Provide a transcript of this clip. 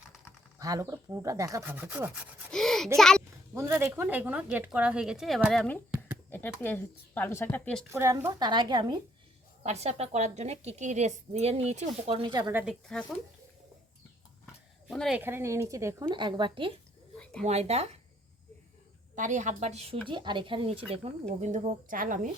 ভালো করে পুরোটা দেখাতে হবে, দেখতে পাবো। বন্ধুরা দেখুন, এগুলো গেট করা হয়ে গেছে। এবারে আমি এটা পালং শাকটা পেস্ট করে আনবো। তার আগে আমি পাটিসাপটা করার জন্য কী কী ইয়ে নিয়েছি, উপকরণ নিয়েছি, আপনারা দেখতে থাকুন। বন্ধুরা এখানে নিয়ে নিচ্ছি দেখুন এক বাটি ময়দা, তারই হাফ বাটি সুজি, আর এখানে নিয়েছি দেখুন গোবিন্দভোগ চাল আমি।